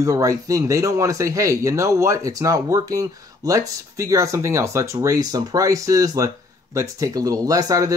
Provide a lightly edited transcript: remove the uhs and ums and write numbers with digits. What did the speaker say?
The right thing. They don't want to say, hey, you know what? It's not working. Let's figure out something else. Let's raise some prices. Let's take a little less out of this.